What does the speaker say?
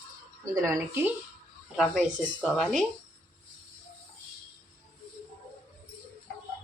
అందులోనికి రవ్వ వేసేసుకోవాలి.